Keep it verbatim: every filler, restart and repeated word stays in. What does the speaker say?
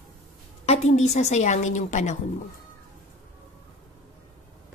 At hindi sasayangin yung panahon mo.